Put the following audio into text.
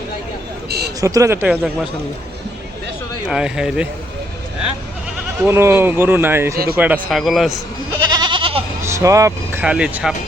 70,000 টাকা। যাক মাশাআল্লাহ। আয় হায় রে, কোনো গরু নাই, শুধু কয়টা ছাগল আছে, সব খালি ছাপ।